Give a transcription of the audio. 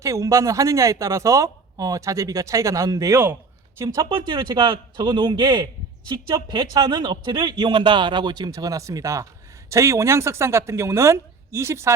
운반을 하느냐에 따라서 자재비가 차이가 나는데요. 지금 첫 번째로 제가 적어 놓은 게 직접 배차하는 업체를 이용한다 라고 지금 적어 놨습니다. 저희 온양석산 같은 경우는 24